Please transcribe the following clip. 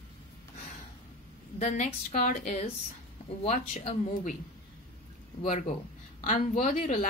The next card is watch a movie. Virgo, I'm worthy.